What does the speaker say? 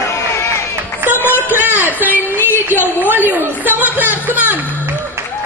Some more claps. I need your volume. Some more claps. Come on.